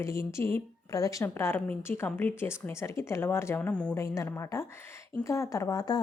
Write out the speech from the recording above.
వెలిగించి ప్రదక్షిణ ప్రారంభించి కంప్లీట్ చేసుకునేసరికి తెల్లవారుజామున 3 అయిందనమాట. ఇంకా తర్వాత.